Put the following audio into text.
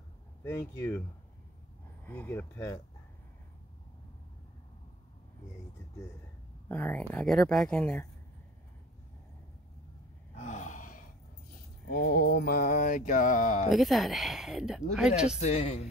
Thank you. You get a pet. Yeah, you did good. All right, now get her back in there. Oh my God. Look at that head. Look at that thing.